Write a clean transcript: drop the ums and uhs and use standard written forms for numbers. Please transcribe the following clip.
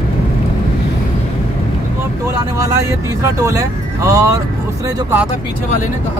तो अब टोल आने वाला है, ये तीसरा टोल है। और उसने जो कहा था, पीछे वाले ने कहा।